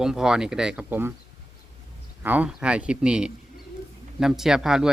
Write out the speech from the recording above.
วงพ่อนี่ก็ได้ครับผม เอาท้ายคลิปนี้ น้ำเชียร์ผ้ารวย